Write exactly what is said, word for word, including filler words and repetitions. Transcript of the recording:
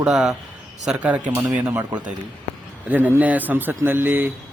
ಕೂಡ ಸರ್ಕಾರಕ್ಕೆ ಮನವಿಯನ್ನು ಮಾಡ್ಕೊಳ್ತಾ ಇದ್ದೀವಿ. ಅದೇ ನಿನ್ನೆ ಸಂಸತ್ನಲ್ಲಿ.